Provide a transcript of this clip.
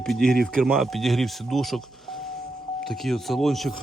Підігрів керма, підігрів сидушок. Такий от салончик.